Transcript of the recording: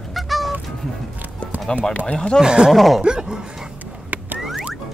아, 난 말 많이 하잖아.